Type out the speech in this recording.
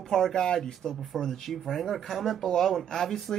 Mopar guy? Do you still prefer the Jeep Wrangler? Comment below, and obviously